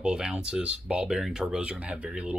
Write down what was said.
Of ounces. Ball bearing turbos are going to have very little.